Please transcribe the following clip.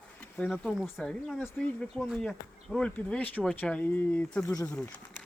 Та й на тому все. Він в мене стоїть, виконує роль підвищувача, і це дуже зручно.